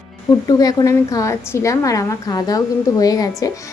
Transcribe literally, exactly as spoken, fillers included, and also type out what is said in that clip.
ফুট্টুকে এখন আমি খাওয়াচ্ছিলাম, আর আমার খাওয়া দাওয়াও কিন্তু হয়ে গেছে।